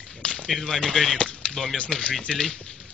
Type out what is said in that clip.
Перед вами горит дом местных жителей.